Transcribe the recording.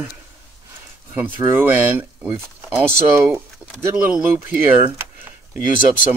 Come through, and we've also did a little loop here to use up some